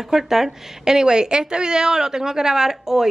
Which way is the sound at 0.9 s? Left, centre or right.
Right.